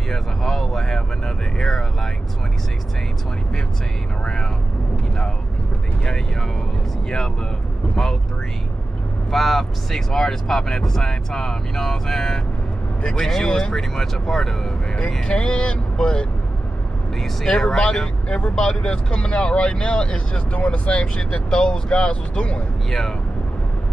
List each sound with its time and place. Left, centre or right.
0.1 s vehicle: centre
6.0 s speech: centre
7.9 s speech: centre
9.3 s speech: centre
15.2 s speech: left
17.5 s speech: centre
22.8 s speech: centre